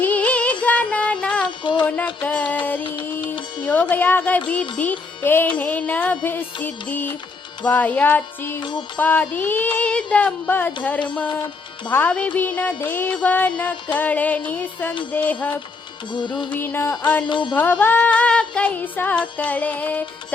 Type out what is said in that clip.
गणना कोण करी. योग याग विधी येणे न सिद्धी, वायाची उपाधी दंभ धर्म. भावे विन देव न कळे निसंदेह, गुरुविन अनुभव कैसा कळे.